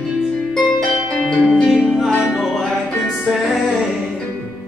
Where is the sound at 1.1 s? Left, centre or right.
Centre.